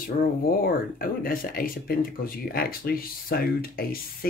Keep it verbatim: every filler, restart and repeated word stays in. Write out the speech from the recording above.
Reward. Oh, that's the Ace of Pentacles. You actually sowed a seed.